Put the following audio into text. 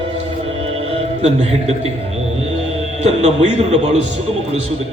ನನ್ನ ಹೆಂಡತಿ ತನ್ನ ಮೈದುನ ಬಾಳು ಸುಗಮಗೊಳಿಸುವುದಕ್ಕೆ.